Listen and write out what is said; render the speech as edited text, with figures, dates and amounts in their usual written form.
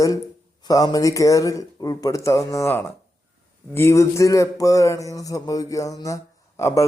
Family കെയറിൽ ഉൾപ്പെടുത്താവുന്നതാണ്. ജീവിതത്തിൽ എപ്പോൾ വേണമെങ്കിലും സംഭവിക്കാവുന്ന.